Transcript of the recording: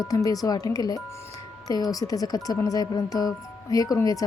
कोथिंबीरचं वाटण केलं आहे, ते व्यवस्थित त्याचं कच्चंपणा जाईपर्यंत हे करून घ्यायचं.